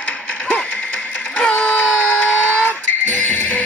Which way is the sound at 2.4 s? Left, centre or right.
Left.